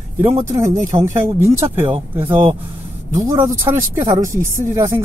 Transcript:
이런 것들은 굉장히 경쾌하고 민첩해요. 그래서 누구라도 차를 쉽게 다룰 수 있으리라.